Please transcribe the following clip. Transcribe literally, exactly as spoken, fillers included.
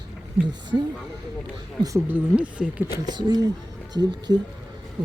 Це особливе місце, яке працює тільки.